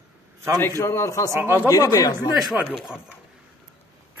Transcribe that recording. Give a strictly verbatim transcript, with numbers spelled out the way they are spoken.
Sanki Tekrar arkasından geri adam akıllı beyazladı. Güneş var yukarıda.